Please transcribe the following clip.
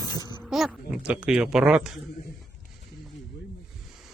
Такий апарат.